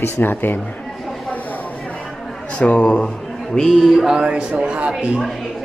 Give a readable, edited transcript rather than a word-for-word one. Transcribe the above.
Office natin. So, we are so happy.